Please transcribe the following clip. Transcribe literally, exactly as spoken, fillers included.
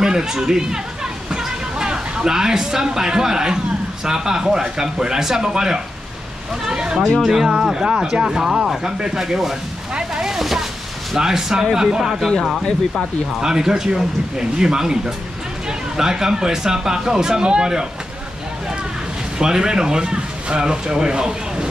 面的指令。来三百块来，三百块来干杯来，下面关了。朋友你好，大家好。干杯再给我来。来，来三百块。 Everybody 好，Everybody 好。啊，你可以去哦，你去忙你的。来干杯三百，够三无关了。大你买两份，啊，落这会吼。